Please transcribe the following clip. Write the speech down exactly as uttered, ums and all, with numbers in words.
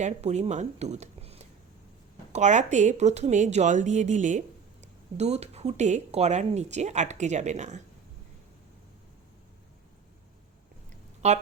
পরিমাণ দুধ। কড়াতে প্রথমে জল দিয়ে দিলে দুধ ফুটে কড়ার নিচে আটকে যাবে না।